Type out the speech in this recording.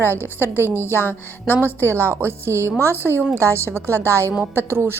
В середині я намастила ось цією масою, далі викладаємо петрушку.